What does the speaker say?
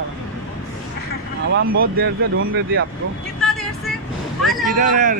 आवाम बहुत देर से ढूंढ रही थी आपको। कितना देर से? किधर है?